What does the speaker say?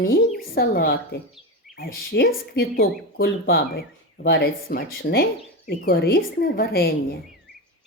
Салати. А ще з квіток кульбаби варять смачне і корисне варення.